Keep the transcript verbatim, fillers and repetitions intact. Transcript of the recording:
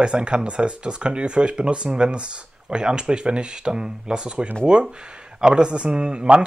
Sein kann. Das heißt, das könnt ihr für euch benutzen, wenn es euch anspricht. Wenn nicht, dann lasst es ruhig in Ruhe. Aber das ist ein Mantra.